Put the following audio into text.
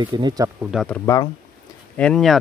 Ini cap kuda terbang, N-nya.